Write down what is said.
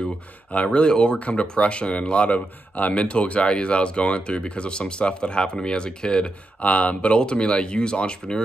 Really overcome depression and a lot of mental anxieties I was going through because of some stuff that happened to me as a kid. But ultimately, I use entrepreneurship.